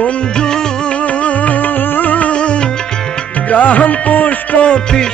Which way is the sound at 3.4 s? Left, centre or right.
Left.